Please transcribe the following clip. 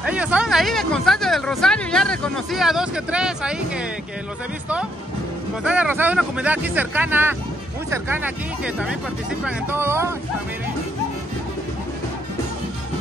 Ellos son ahí de Constancia del Rosario, ya reconocí a dos que tres ahí que los he visto. Constancia del Rosario es una comunidad aquí cercana, muy cercana aquí, que también participan en todo. Está, miren.